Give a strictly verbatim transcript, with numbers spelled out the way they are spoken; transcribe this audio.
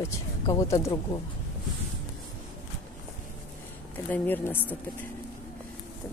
Кого-то другого. Когда мир наступит.